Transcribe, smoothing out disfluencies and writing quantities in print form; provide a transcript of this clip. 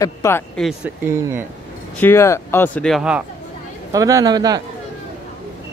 111年7月26号，拜拜拜拜。